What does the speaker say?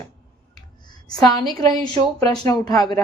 સ્થાનિક રહીશો પ્રશ્ન ઉઠાવી રહ્યા.